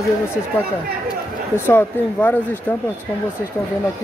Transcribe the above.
Trazer vocês para cá. Pessoal, tem várias estampas, como vocês estão vendo aqui.